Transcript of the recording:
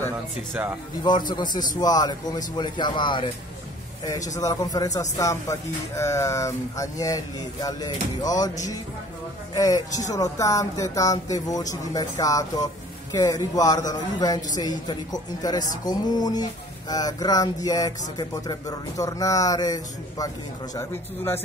Non si sa. Divorzio consensuale, come si vuole chiamare. C'è stata la conferenza stampa di Agnelli e Allegri oggi e ci sono tante tante voci di mercato che riguardano Juventus e Inter, interessi comuni, grandi ex che potrebbero ritornare su panchine incrociate, quindi tutta una